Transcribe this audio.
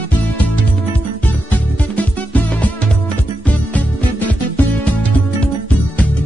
(no speech)